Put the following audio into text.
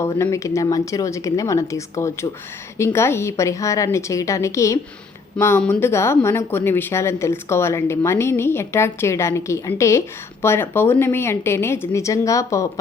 పౌర్ణమి కింద మంచి రోజు కిందే మనం తీసుకోవచ్చు. ఇంకా ఈ పరిహారాన్ని చేయటానికి ముందుగా మనం కొన్ని విషయాలను తెలుసుకోవాలండి. మనీని అట్రాక్ట్ చేయడానికి అంటే పౌర్ణమి అంటేనే నిజంగా.